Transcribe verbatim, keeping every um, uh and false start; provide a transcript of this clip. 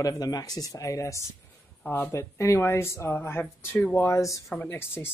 Whatever the max is for eight S. Uh, but anyways, uh, I have two wires from an X T.